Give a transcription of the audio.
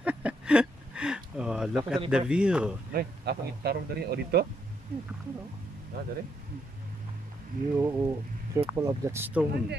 Oh, look at the view. Nay, ako itarong diri o dito? Ah, diri. You careful of that stone.